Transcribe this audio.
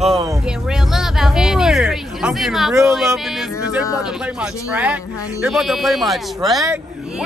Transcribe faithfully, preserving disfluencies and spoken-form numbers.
Um, Get real love out here in these streets. You see I'm getting real my boy, man. love in this bitch. They about to play my track. They about to play my track.